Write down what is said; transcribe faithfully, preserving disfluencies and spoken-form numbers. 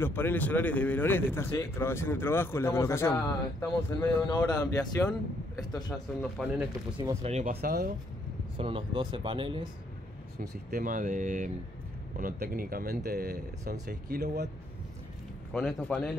Los paneles solares de Veronet, estás Sí. haciendo el trabajo, la Estamos colocación. Acá, estamos en medio de una obra de ampliación. Estos ya son unos paneles que pusimos el año pasado. Son unos doce paneles. Es un sistema de, bueno, técnicamente son seis kilowatts. Con estos paneles